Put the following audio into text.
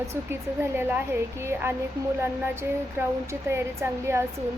चुकीचं झालेलं आहे की अनेक मुलांना जे ग्राउंडची तयारी चांगली असून.